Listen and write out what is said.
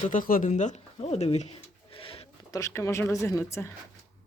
Тут ходимо, да? О, диви. Тут трошки можемо розігнутися.